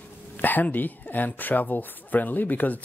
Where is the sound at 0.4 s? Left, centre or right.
Left.